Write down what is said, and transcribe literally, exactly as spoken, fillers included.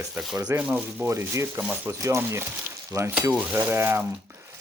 Корзина в зборі, зірка, маслосйомні, ланцюг Г Р М.